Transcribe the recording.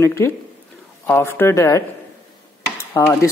After that, this